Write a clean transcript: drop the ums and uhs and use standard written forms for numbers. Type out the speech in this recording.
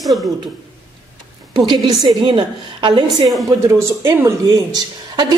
Produto. Porque a glicerina, além de ser um poderoso emoliente, a